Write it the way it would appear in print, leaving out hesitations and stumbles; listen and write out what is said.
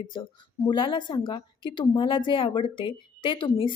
मुलाला सांगा की तुम्हाला जे आवडते ते तुम्ही.